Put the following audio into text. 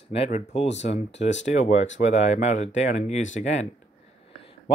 and Edward pulls them to the steelworks where they are melted down and used again.